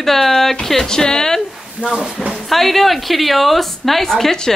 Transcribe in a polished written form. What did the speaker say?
The kitchen. No. How you doing, kiddios? Nice kitchen.